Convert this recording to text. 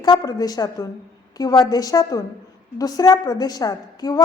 एका प्रदेशातून किंवा देशातून दुसऱ्या प्रदेशात किंवा.